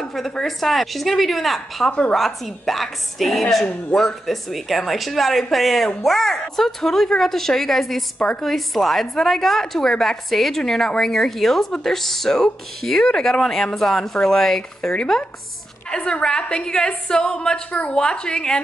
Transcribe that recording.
For the first time. She's going to be doing that paparazzi backstage work this weekend. She's about to be putting in work. Also, totally forgot to show you guys these sparkly slides that I got to wear backstage when you're not wearing your heels, but they're so cute. I got them on Amazon for like 30 bucks. That is a wrap. Thank you guys so much for watching and